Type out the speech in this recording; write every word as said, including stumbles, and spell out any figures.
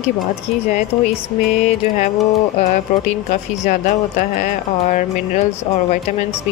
की बात की जाए तो इसमें जो है वो प्रोटीन काफ़ी ज़्यादा होता है और मिनरल्स और विटामिन्स भी।